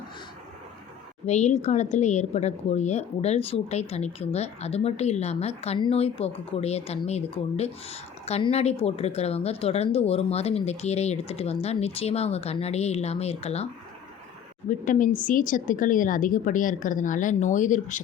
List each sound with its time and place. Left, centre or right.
1.3 s a woman's voice: left
14.7 s a woman's voice: left